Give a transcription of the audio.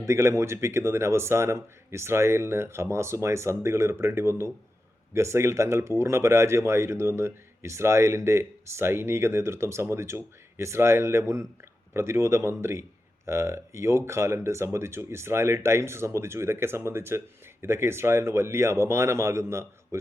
ബന്ദികളെ മോചിപ്പിക്കുന്നതിന് അവസാനം ഇസ്രായേലിന് ഹമാസുമായി സന്ധികൾ ഏർപ്പെടേണ്ടി വന്നു. ഗസയിൽ തങ്ങൾ പൂർണ്ണ പരാജയമായിരുന്നുവെന്ന് ഇസ്രായേലിന്റെ സൈനിക നേതൃത്വം സമ്മതിച്ചു. ഇസ്രായേലിന്റെ മുൻ പ്രതിരോധ മന്ത്രി യോവ് ഗാലന്റ് സമ്മതിച്ചു. ഇസ്രായേലി ടൈംസ് സമ്മതിച്ചു. ഇതൊക്കെ സംബന്ധിച്ച് ഇതൊക്കെ ഇസ്രായേലിന് വലിയ അപമാനമാകുന്ന ഒരു